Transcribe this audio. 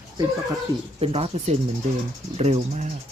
เป็นปกติเป็น100%เหมือนเดิมเร็วมาก